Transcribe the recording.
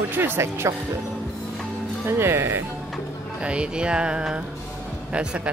好中意食粥嘅，跟住有呢啲啦，又食緊。